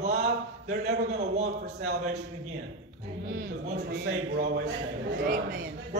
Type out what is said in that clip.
Life, they're never going to want for salvation again. Because once we're saved, we're always saved. Amen.